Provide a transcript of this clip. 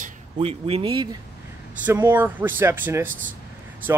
We need some more receptionists. So